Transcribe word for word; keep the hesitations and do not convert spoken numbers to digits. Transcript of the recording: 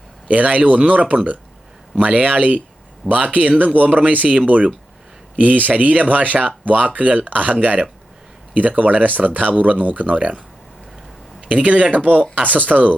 ഏതായാലും ഒന്നുറപ്പുണ്ട്, മലയാളി ബാക്കി എന്തും കോംപ്രമൈസ് ചെയ്യുമ്പോഴും ഈ ശരീരഭാഷ, വാക്കുകൾ, അഹങ്കാരം ഇതൊക്കെ വളരെ ശ്രദ്ധാപൂർവം നോക്കുന്നവരാണ്. എനിക്കിത് കേട്ടപ്പോൾ അസ്വസ്ഥത തോന്നി.